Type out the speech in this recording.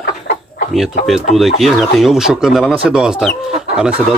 Minha tupetuda aqui, já tem ovo chocando ela na sedosa, tá? Lá na sedosa.